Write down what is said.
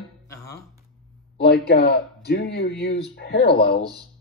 Uh-huh. Like, do you use Parallels?